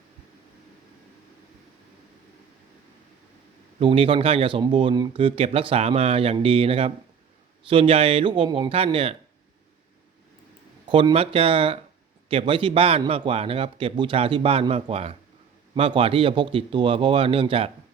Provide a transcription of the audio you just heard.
ลูกนี้ค่อนข้างจะสมบูรณ์คือเก็บรักษามาอย่างดีนะครับ ส่วนใหญ่ลูกอมของท่านเนี่ย คนมักจะเก็บไว้ที่บ้านมากกว่านะครับ เก็บบูชาที่บ้านมากกว่าที่จะพกติดตัว เพราะว่าเนื่องจาก